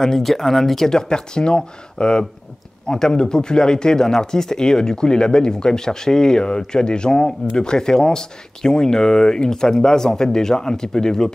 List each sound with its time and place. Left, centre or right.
0.0 s speech: centre